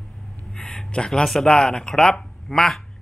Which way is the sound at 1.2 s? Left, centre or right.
Centre.